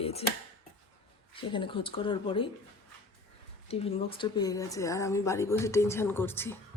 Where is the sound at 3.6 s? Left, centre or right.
Centre.